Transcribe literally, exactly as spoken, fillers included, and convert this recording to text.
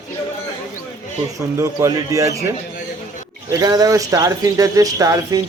খুব সুন্দর কোয়ালিটি আছে। এখানে দেখো স্টার ফিঞ্চ আছে, স্টার ফিঞ্চ।